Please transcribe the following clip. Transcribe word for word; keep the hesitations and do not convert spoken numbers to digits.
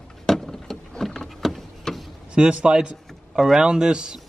So this slides around this